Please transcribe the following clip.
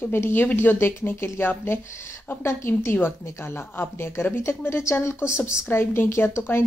कि मेरी ये वीडियो देखने के लिए आपने अपना कीमती वक्त निकाला। आपने अगर अभी तक मेरे चैनल को सब्सक्राइब नहीं किया तो काइंडली।